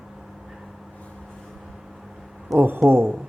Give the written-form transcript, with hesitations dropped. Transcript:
โอ้โห